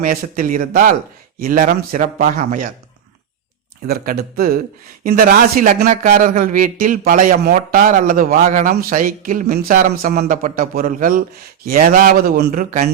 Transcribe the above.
மேசத்தில் இருந்தால் இல்லறம் சிறப்பாக அமையாது. இதற்கடுத்து இந்த ராசி லக்னக்காரர்கள் வீட்டில் பழைய மோட்டார் அல்லது வாகனம், சைக்கிள், மின்சாரம் சம்பந்தப்பட்ட பொருள்கள் ஏதாவது ஒன்று.